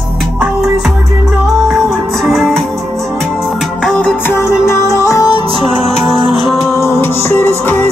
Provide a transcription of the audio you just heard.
Always working OT, overtime and not on time. Shit is crazy.